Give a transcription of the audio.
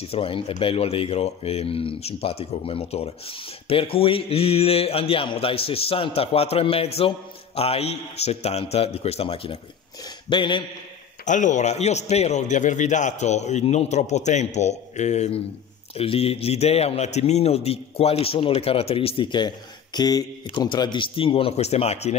Citroën è bello, allegro e simpatico come motore. Per cui andiamo dai 64,5 ai 70 di questa macchina qui. Bene, allora io spero di avervi dato in non troppo tempo l'idea un attimino di quali sono le caratteristiche che contraddistinguono queste macchine.